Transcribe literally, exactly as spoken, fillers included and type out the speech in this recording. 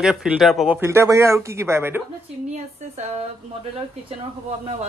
Filter পাব। Filter বাহিৰে আৰু কি কি পায় বাইদেউ? আপোনাৰ চিমনি আছে, মডুলাৰ কিচেনৰ হ'ব আপোনাৰ।